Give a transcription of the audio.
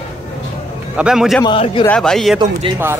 अबे मुझे मार क्यों रहा है भाई, ये तो मुझे ही मार।